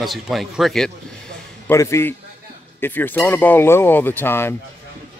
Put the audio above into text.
Unless he's playing cricket. But if you're throwing the ball low all the time,